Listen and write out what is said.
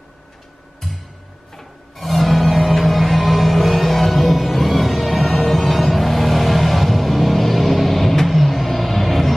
(no speech)